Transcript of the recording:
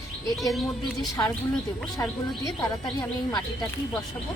এর মধ্যে যে সারগুলো দেবো, সারগুলো দিয়ে তাড়াতাড়ি আমি এই মাটিটাকেই বসাবো।